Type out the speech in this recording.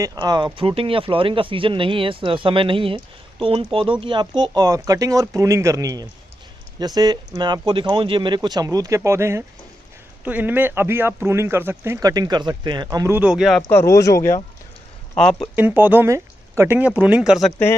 Fruiting या flowering का season नहीं है, समय नहीं है, तो उन पौधों की आपको कटिंग और प्रूनिंग करनी है। जैसे मैं आपको दिखाऊं, ये मेरे कुछ अमरूद के पौधे हैं, तो इनमें अभी आप प्रूनिंग कर सकते हैं, कटिंग कर सकते हैं। अमरूद हो गया आपका, रोज़ हो गया, आप इन पौधों में कटिंग या प्रूनिंग कर सकते हैं।